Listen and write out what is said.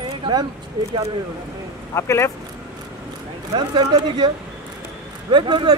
Ma'am एक यहाँ पे। आपके left. Ma'am centre देखिए। Wait wait wait.